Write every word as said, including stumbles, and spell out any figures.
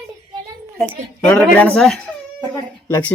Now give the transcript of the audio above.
ನೋಡ್ರಿ ಫ್ರೆಂಡ್ಸ್, ಲಕ್ಷ್ಮಿ.